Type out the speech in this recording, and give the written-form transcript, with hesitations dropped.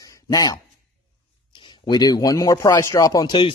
Now, we do one more price drop on Tuesday.